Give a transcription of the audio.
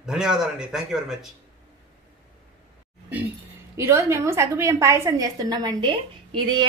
ధన్యవాదాలండి. Thank you very much. ఈరోజు మేము సగ్గుబియ్యం పాయసం చేస్తున్నామండి. ఇది.